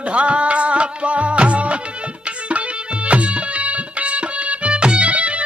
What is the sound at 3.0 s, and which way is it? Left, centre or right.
Music, right.